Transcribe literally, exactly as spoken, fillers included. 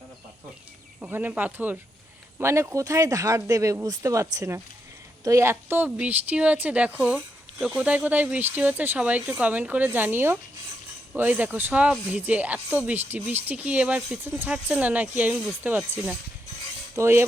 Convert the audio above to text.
ওখানে পাথর, মানে কোথায় ধার দেবে বুঝতে পারছে না। তো এত বৃষ্টি হয়েছে দেখো, তো কোথায় কোথায় বৃষ্টি হচ্ছে সবাই একটু কমেন্ট করে জানিও। ওই দেখো সব ভিজে, এত বৃষ্টি। বৃষ্টি কি এবার পিছন ছাড়ছে না নাকি আমি বুঝতে পারছি না। তো।